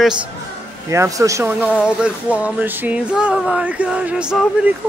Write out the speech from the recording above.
Yeah, I'm still showing all the claw machines. Oh my gosh, there's so many claw.